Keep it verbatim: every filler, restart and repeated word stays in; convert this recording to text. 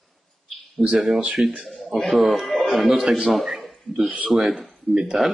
Vous avez ensuite encore un autre exemple de suède métal.